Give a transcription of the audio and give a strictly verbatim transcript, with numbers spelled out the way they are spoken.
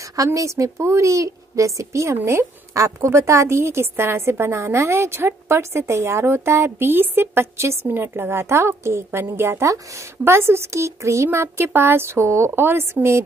हमने इसमें पूरी रेसिपी हमने आपको बता दी है किस तरह से बनाना है। झटपट से तैयार होता है। बीस से पच्चीस मिनट लगा था और केक बन गया था। बस उसकी क्रीम आपके पास हो और इसमें।